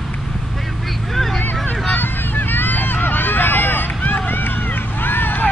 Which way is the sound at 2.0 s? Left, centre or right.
Left.